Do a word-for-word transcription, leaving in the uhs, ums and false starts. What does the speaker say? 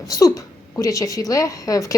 В суп куряче філе.